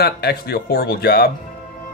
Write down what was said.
Not actually a horrible job.